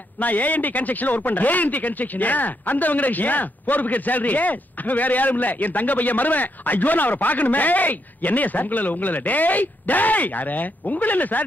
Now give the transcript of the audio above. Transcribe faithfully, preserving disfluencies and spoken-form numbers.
நான் AND கன்ஸ்ட்ரக்ஷன்ல work பண்றேன். AND construction அந்த வெங்கடேஷ் four wicket salary. வேற யாரும் இல்ல, என் தங்க பையன் மருமகன். ஐயோ, நான் அவரை பார்க்கணுமே. ஏய், என்னைய சார்? உங்கள உங்கள டேய் டேய், யார? உங்கள இல்ல சார்.